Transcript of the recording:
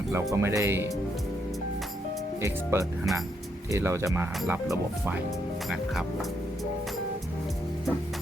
เราก็ไม่ได้ expert ขนาดที่เราจะมารับระบบไฟนะครับ